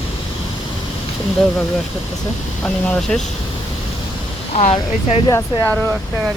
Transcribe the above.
সুন্দরভাবে ওয়াশ করতেছে, পানি মারা শেষ। আর ওই সাইডে আছে আরও একটা গাড়ি।